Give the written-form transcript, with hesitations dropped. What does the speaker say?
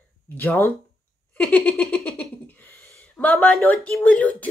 John? Mama, no ti.